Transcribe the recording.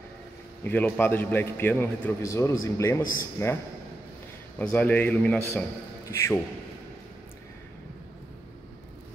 Envelopada de black piano no retrovisor, os emblemas, né? Mas olha aí a iluminação, que show.